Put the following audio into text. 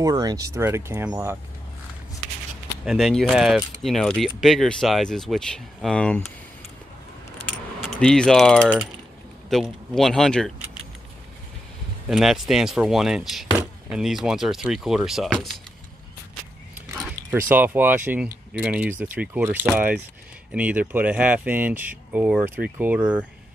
Quarter inch threaded Camlock. And then you have, you know, the bigger sizes, which these are the 100, and that stands for 1 inch. And these ones are 3/4 size. For soft washing, you're going to use the 3/4 size and either put a half inch or 3/4.